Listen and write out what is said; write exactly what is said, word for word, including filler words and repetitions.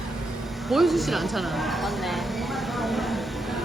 보여주질 않잖아. 맞네.